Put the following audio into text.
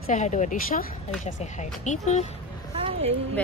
Say hi to Arisha. Arisha, say hi to people. Hi.